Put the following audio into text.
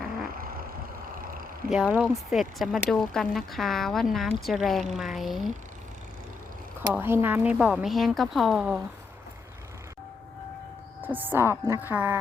เดี๋ยวลงเสร็จจะมาดูกันนะคะว่าน้ำจะแรงไหม ขอให้น้ำในบ่อไม่แห้งก็พอ ทดสอบนะคะ